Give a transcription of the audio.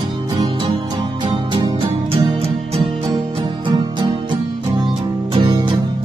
(no speech)